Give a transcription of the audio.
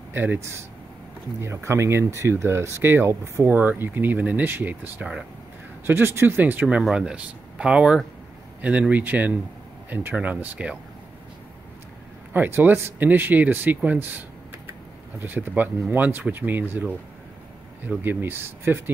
at its, coming into the scale before you can even initiate the startup. So just two things to remember on this: power, and then reach in and turn on the scale. All right, so let's initiate a sequence. I'll just hit the button once, which means it'll give me 50